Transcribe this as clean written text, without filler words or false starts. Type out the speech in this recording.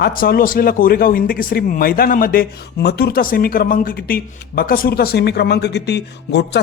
आज चालू असलेला कोरेगाव हिंदकेसरी मैदानामध्ये मथुरचा सेमी क्रमांक किती, बकासूरचा सेमी क्रमांक किती, घोटचा.